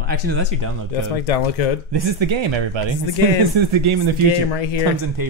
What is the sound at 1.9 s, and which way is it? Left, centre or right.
Speech, right.